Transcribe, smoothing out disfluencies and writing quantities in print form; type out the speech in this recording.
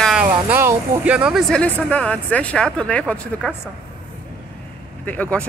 Lá, não, porque eu não avisei a Alessandra antes. É chato, né? Falta de educação. Eu gosto.